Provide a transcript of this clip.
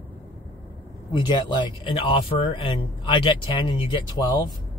We get like an offer and I get 10 and you get 12.